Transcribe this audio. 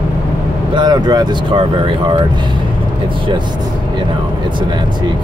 But I don't drive this car very hard. It's just, you know, it's an antique.